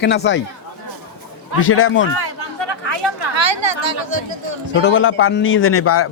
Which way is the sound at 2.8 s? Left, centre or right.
Right.